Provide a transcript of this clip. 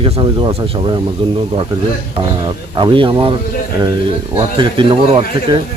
কাছে আমি দোয়া চাই, সবাই আমার জন্য দোয়া করবেন। আর আমি আমার ওয়ার্ড থেকে 3 নম্বর ওয়ার্ড থেকে।